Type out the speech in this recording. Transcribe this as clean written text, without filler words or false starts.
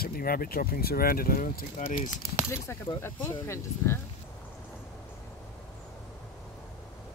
Certainly rabbit droppings around it. I don't think that is. Looks like a paw print, doesn't it?